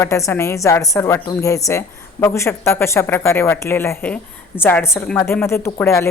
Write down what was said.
वाटायचं नाही, जाडसर वाटून घ्यायचं आहे. बघू शकता कशा प्रकारे वाटलेलं आहे. जाडसर मध्ये मध्ये तुकडे आले.